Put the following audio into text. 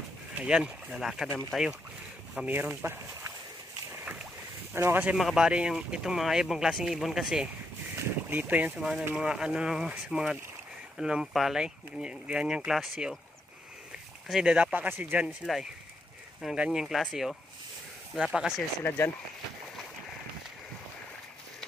Ayan, lalakad naman tayo. Baka meron pa. Ano kasi mga kabady, yung itong mga ibang klaseng ibon kasi dito yan sa mga ano ng palay, ganyang klase oh. Kasi dadapa kasi dyan sila eh. Mga ganyang klase oh. Dadapa kasi sila dyan.